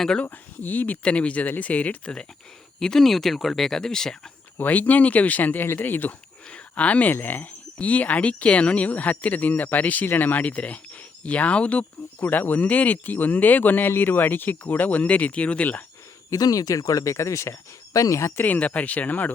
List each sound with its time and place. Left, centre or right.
0.0 s speech: centre
0.3 s speech: left
2.8 s speech: centre
4.5 s speech: left
16.3 s cricket: left
18.3 s speech: left